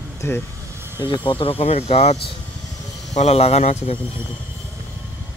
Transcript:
এই যে কত রকমের গাছপালা লাগানো আছে দেখুন শুধু।